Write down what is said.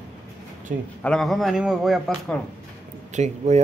Sí. A lo mejor me animo y voy a Pátzcuaro. Sí, voy a.